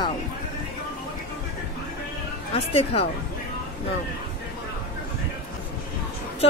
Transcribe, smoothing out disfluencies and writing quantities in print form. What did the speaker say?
আস্তে খাও, নাও।